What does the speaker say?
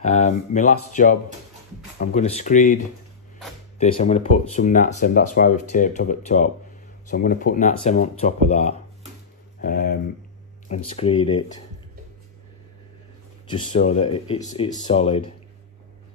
My last job, I'm going to screed this. I'm going to put some Natcem. That's why we've taped up at top. So I'm going to put Natcem on top of that and screed it just so that it's solid.